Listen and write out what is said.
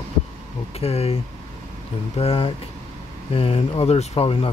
Okay, then back, and others probably not.